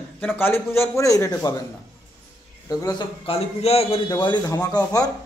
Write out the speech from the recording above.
কেন কালী পূজার পরে এই রেটে পাবেন না। এগুলো সব কালী পূজা, একবারই দেওয়ালি ধামাকা অফার।